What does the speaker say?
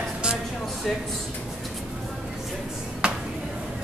Channel 6. 6.